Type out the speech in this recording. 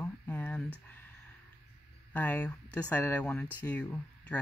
And I decided I wanted to dress